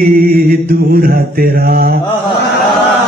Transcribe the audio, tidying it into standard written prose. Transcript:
दूर है तेरा।